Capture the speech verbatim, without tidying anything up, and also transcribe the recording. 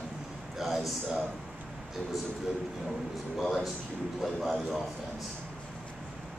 Guys, uh, it was a good, you know, it was a well-executed play by the offense.